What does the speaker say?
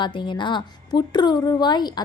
பார்த்தீங்கன்னா புற்றுருவாய்.